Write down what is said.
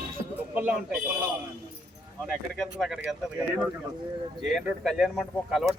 కుప్పల్లో ఉంటాయి కదా. అవును, ఎక్కడికి వెళ్తుంది? అక్కడికి వెళ్తుంది కదా. జేఎన్ రోడ్ కళ్యాణ మండపం కలవట్.